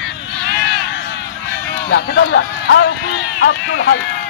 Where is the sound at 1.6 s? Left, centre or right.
Left.